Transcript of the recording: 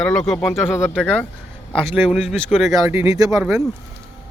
13,50,000 টাকা। আসলে 19-20 করে গাড়িটি নিতে পারবেন।